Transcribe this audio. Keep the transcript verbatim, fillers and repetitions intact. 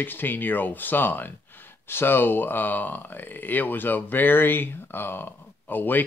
sixteen-year-old son. So uh, it was a very uh, awakening.